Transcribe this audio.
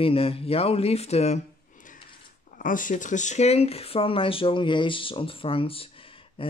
Jouw liefde. Als je het geschenk van mijn zoon Jezus ontvangt.